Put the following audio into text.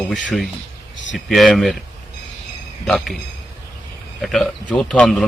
অবশ্যই সিপিআইএম এর ডাকে একটা যৌথ আন্দোলন।